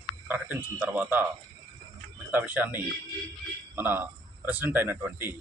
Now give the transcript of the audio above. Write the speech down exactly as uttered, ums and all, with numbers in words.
ప్రకటించిన తర్వాత మిగతా విషయాన్ని మన ప్రెసిడెంట్ అయినటువంటి.